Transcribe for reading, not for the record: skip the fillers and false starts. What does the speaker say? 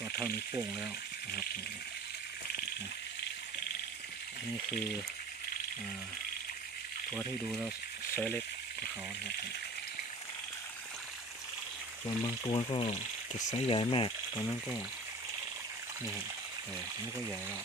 ก็เท่านิ้วโป้งแล้วนะครับนี่ นะ อันนี้คือ ตัวที่ดูแล้วไซส์เล็กกว่าเขานะครับ ส่วนบางตัวก็จะไซส์ใหญ่มากตอนนั้นก็ นี่ครับอันนี้ก็ใหญ่แล้ว